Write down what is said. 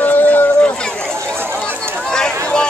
Thank you all.